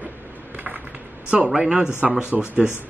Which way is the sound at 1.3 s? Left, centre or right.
Right.